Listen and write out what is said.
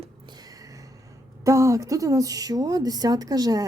Так, тут у нас що? Десятка.